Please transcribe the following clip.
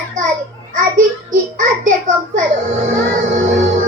దక్కాలి. అది ఈ అద్దె కొంపలు.